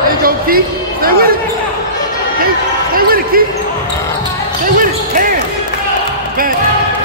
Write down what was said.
There you go, Keith. Stay with it. Keith, stay with it, Keith. Stay with it. Hands. Back.